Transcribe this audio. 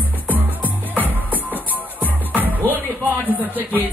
Only parties are checking.